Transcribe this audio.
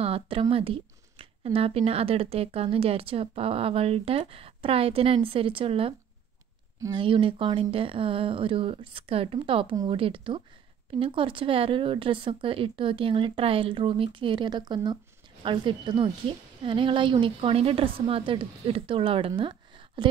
മാത്രം മതി, എന്നാൽ പിന്നെ അതെടുത്തേക്കാമെന്ന് വിചാരിച്ചു. അപ്പോൾ അവളുടെ പ്രായത്തിനനുസരിച്ചുള്ള യൂണിക്കോണിന്റെ ഒരു സ്കേർട്ടും ടോപ്പും കൂടി എടുത്തു. പിന്നെ കുറച്ച് വേറൊരു ഡ്രസ്സൊക്കെ ഇട്ട് നോക്കി. ഞങ്ങൾ ട്രയൽ റൂമിൽ കയറി അതൊക്കെ ഒന്ന് അവൾക്ക് ഇട്ട് നോക്കി. അങ്ങനെ ഞങ്ങൾ ആ യൂണിക്കോണിന്റെ ഡ്രസ്സ് മാത്രം എടുത്തുള്ളൂ അവിടെ നിന്ന്. അത്.